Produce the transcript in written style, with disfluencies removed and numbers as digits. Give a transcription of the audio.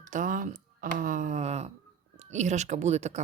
Та іграшка буде така.